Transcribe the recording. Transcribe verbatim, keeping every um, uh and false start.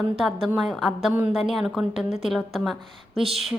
అద్దం అద్దం ఉందని అనుకుంటుంది తిలోత్తమ. విష్.